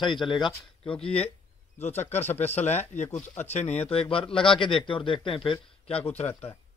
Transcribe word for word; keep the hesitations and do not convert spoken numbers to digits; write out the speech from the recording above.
ही चलेगा, क्योंकि ये जो चक्कर स्पेशल है ये कुछ अच्छे नहीं है। तो एक बार लगा के देखते हैं और देखते हैं फिर क्या कुछ रहता है।